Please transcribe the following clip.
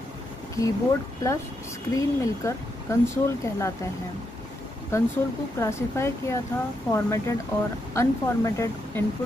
Keyboard plus screen मिलकर console कहलाते हैं। कंसोल को क्लासिफाई किया था फॉर्मेटेड और अनफॉर्मेटेड इनपुट।